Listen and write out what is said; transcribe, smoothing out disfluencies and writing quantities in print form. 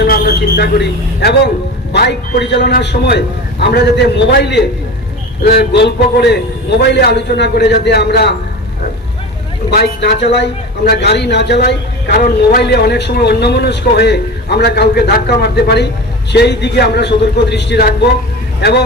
আমরা চিন্তা করি এবং বাইক পরিচালনার সময় আমরা যাতে মোবাইলে গল্প করে, মোবাইলে আলোচনা করে যাতে আমরা বাইক না চালাই, আমরা গাড়ি না চালাই, কারণ মোবাইলে অনেক সময় অন্যমনস্ক হয়ে আমরা কাউকে ধাক্কা মারতে পারি, সেই দিকে আমরা সতর্ক দৃষ্টি রাখব। এবং